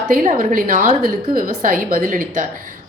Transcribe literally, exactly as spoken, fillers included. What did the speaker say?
வார்த்தையில் அவர்களின் ஆறுதலுக்கு விவசாயி பதிலளித்தார்.